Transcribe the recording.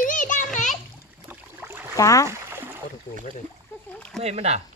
Cá. Có được cùng mất đi. Mấy mình à?